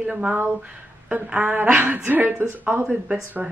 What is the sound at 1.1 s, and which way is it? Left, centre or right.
A woman's voice, right.